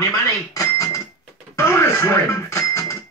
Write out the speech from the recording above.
Money. Bonus win.